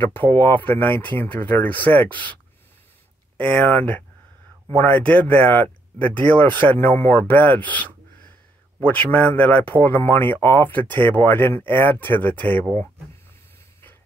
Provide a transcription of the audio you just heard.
To pull off the 19 through 36. And when I did that, the dealer said no more bets, which meant that I pulled the money off the table. I didn't add to the table.